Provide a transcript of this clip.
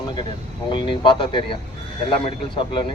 ஒன்றும் கிடையாது. உங்களுக்கு நீங்கள் பார்த்தா தெரியும், எல்லா மெடிக்கல் ஷாப்லையும்.